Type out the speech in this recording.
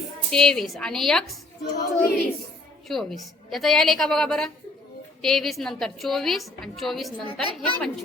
23 आणि एक्स 24. याचा यायला का बघा बरं. 23 नंतर 24 आणि 24 नंतर हे 25.